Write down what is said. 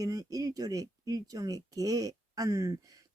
일종의 개안.